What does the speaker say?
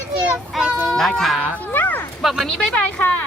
ได้ครับ บอกมามี bye bye ค่ะ